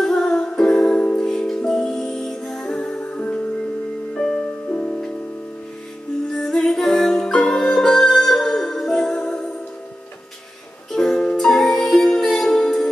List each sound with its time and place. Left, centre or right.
0.0 s music: centre
4.6 s music: left
6.3 s music: centre
10.9 s music: centre